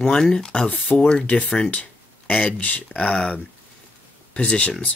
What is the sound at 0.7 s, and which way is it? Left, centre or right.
Speech, left.